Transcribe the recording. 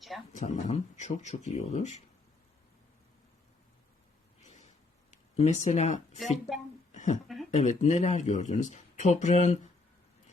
Tamam. Çok çok iyi olur. Mesela evet, neler gördünüz? Toprağın.